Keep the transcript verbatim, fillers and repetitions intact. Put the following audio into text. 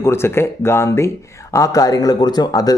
കുറിച്ചൊക്കെ ഗാന്ധി ആ കാര്യങ്ങളെക്കുറിച്ചും അത്.